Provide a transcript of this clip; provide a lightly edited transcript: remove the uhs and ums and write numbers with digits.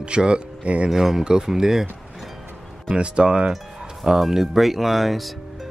Truck and go from there. I'm installing new brake lines.